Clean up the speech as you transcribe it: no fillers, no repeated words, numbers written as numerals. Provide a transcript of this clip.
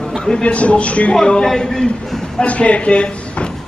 Invincible Studio, SK Kids.